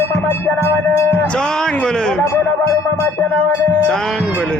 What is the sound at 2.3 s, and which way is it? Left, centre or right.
Music, left.